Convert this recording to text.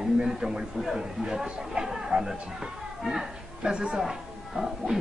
Mɛnni tan wali fulful direct alati. Mais c'est ça. Hein?